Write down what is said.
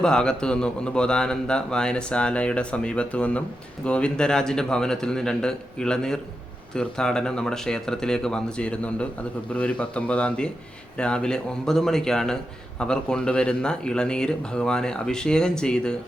ഭാഗത്തു നിന്നും, ഒന്ന് ബോധാനന്ദ വായനശാലയുടെ സമീപത്തു നിന്നും ഗോവിന്ദരാജിന്റെ ഭവനത്തിൽ നിന്ന് 2 ഇളനീർ തീർത്ഥാടനം നമ്മുടെ ക്ഷേത്രത്തിലേക്ക് വന്നു ചേരുന്നുണ്ട്. അത് ഫെബ്രുവരി 19-ാം തീയതി രാവിലെ 9 മണിക്കാണ് അവർ കൊണ്ടുവരുന്ന ഇളനീര് ഭഗവാനെ അഭിഷേകം ചെയ്ത്